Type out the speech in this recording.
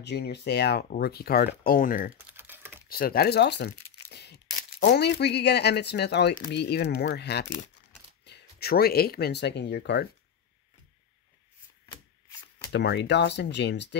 Junior Seau rookie card owner. So that is awesome. Only if we could get an Emmitt Smith, I'll be even more happy. Troy Aikman, second year card. Dermontti Dawson, James